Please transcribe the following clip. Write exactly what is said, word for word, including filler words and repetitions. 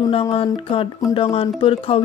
Tunangan kad undangan perkahwinan.